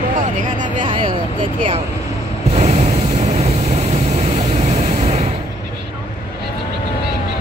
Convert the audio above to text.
哦，你看那边还有人在跳舞。